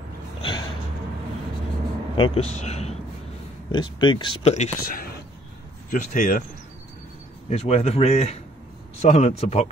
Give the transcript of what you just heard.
Focus. This big space just here is where the rear silencer box